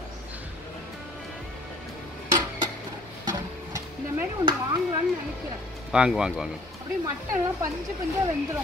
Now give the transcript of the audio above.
இந்த மாதிரி ஒன்று வாங்கலாம்னு நினைக்கிறேன். வாங்க வாங்க வாங்க. அப்படியே மட்டன்லாம் பஞ்சு பஞ்சா வெந்துடும்.